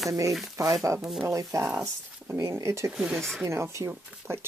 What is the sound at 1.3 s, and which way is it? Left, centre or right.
Speech, right.